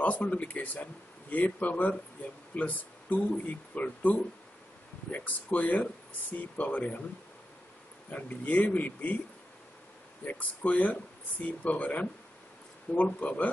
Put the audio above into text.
Cross multiplication, a power m plus 2 equal to x square c power n, and a will be x square c power n whole power.